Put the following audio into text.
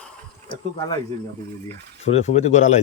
একটু কালা হইছে না বুঝলিয়া। ফুবে তো গড়া।